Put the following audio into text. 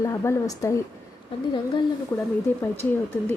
లాభాలు వస్తాయి. అన్ని రంగాల్లోనూ కూడా మీదే పైచేయి అవుతుంది.